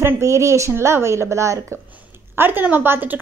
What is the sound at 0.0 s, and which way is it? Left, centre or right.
Speech, right.